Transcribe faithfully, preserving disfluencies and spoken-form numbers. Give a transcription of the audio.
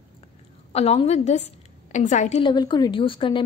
Along with this, anxiety level को reduce करने।